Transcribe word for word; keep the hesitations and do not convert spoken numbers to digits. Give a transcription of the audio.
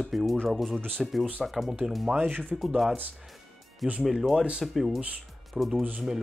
P U, jogos onde os C P Us acabam tendo mais dificuldades e os melhores C P Us produzem os melhores.